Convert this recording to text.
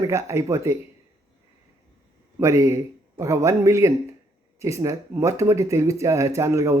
కనుక అయిపోతే మరి ఒక 1 మిలియన్ చేసిన మొట్టమొదటి తెలుగు ఛానల్గా.